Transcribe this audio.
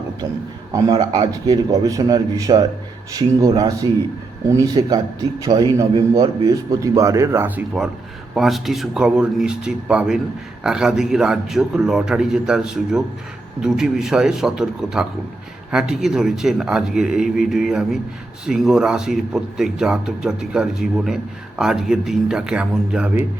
স্বাগতম। আমার আজকের গবেষণার বিষয় সিংহ রাশি 19শে কার্তিক 6ই নভেম্বর বৃহস্পতিবারের রাশিফল। পাঁচটি সুখবর নিশ্চিত পাবেন, একাধিক রাজযোগ, লটারি জেতার সুযোগ, দুটি বিষয়ে সতর্ক থাকুন। হ্যাঁ, ঠিকই ধরেছেন। আজকের এই ভিডিওয়ে আমি সিংহ রাশির প্রত্যেক জাতক জাতিকার জীবনে আজকের দিনটা কেমন যাবে।